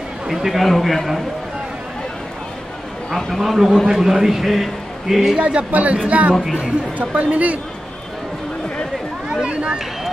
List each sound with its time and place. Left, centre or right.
0.3 s a man's voice: centre
0.7 s a man's voice: centre
3.1 s a man's voice: centre
3.3 s a man's voice: centre
5.4 s speech: right
9.5 s speech: right